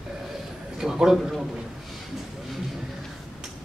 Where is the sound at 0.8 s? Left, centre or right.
Centre.